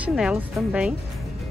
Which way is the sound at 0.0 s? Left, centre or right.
Centre.